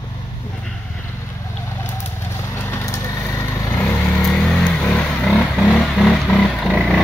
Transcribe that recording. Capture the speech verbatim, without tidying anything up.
(no speech)